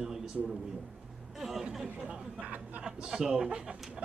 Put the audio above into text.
Disorder wheel. So.